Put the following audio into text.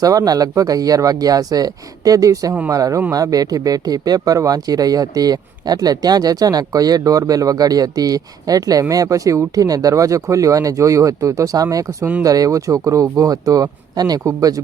સવારના લગભગ 11 વાગ્યા હશે. તે દિવસે હું મારા રૂમમાં બેઠી બેઠી પેપર વાંચી રહી હતી, એટલે ત્યાં જ અચાનક કોઈએ ડોરબેલ વગાડી હતી. એટલે મેં પછી ઉઠીને દરવાજો ખોલ્યો અને જોયું હતું તો સામે એક સુંદર એવો છોકરો ઊભો હતો અને ખૂબ જ.